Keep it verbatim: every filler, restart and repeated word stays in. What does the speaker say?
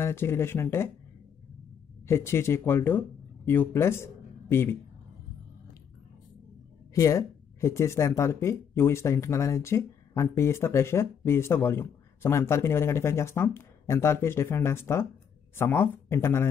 Energy relation అంటే H is equal to U plus P V. Here H is the enthalpy, U is the internal energy and P is the pressure, V is the volume. So మనం ఎంథాల్పీని ఏ విధంగా define చేస్తాం? Enthalpy is defined as the sum of internal.